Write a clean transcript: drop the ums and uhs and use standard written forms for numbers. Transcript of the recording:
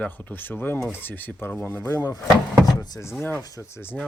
Бляху ту всю вимив, ці всі поролони вимив, все це зняв, все це зняв.